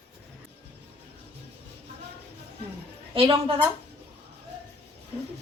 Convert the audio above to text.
এই রংটা দাও।